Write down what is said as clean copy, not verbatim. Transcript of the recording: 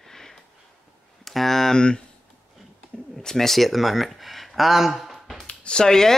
It's messy at the moment. So yeah,